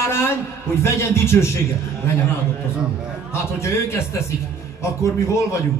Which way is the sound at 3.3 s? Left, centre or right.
Left.